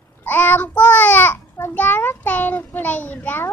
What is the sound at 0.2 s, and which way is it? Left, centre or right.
Babbling, left.